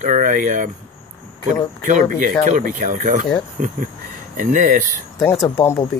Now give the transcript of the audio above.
Or a killer bee calico. Yep. And this, I think it's a bumblebee.